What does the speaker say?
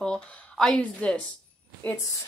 I use this. It's